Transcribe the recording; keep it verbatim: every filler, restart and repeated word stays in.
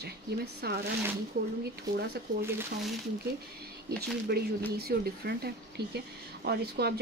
ये मैं सारा नहीं खोलूँगी, थोड़ा सा खोल के दिखाऊंगी क्योंकि ये चीज़ बड़ी यूनिक सी और डिफरेंट है, ठीक है। और इसको आप।